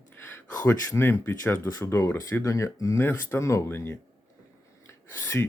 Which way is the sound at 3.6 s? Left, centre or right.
Left.